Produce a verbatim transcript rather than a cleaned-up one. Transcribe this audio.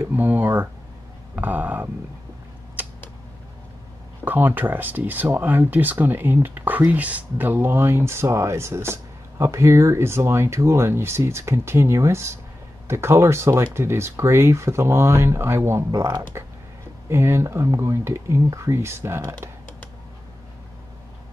More um, contrasty. So I'm just going to increase the line sizes. Up here is the line tool, and you see it's continuous. The color selected is gray for the line. I want black. And I'm going to increase that.